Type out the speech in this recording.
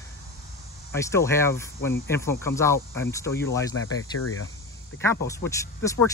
I still have, when influent comes out, I'm still utilizing that bacteria. The compost, which this works.